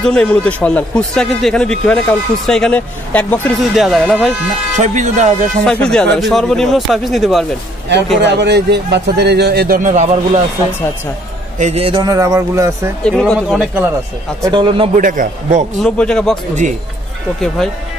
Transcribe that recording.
জন্য এই মূলত সন্ধান। খুচরা কিন্তু এখানে বিক্রি হয় না, কারণ খুচরা এখানে এক বক্সের নিচে দেওয়া যায় না ভাই। না, 6 পিসও দেওয়া যায়, 6 পিস দেওয়া যাবে, সর্বনিম্ন 6 পিস নিতে পারবেন। এরপরে আবার এই যে বাচ্চাদের এই যে এই ধরনের রাবার গুলো আছে। আচ্ছা আচ্ছা, এই যে এই ধরনের রাবার গুলো আছে, এগুলোর মধ্যে অনেক কালার আছে। এটা হলো 90 টাকা বক্স। 90 টাকা বক্স। জি। ওকে ভাই।